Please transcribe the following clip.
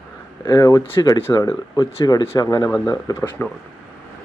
ഒച്ച് കടിച്ചതാണിത്. ഒച്ച് കടിച്ച് അങ്ങനെ വന്ന ഒരു പ്രശ്നമാണ്.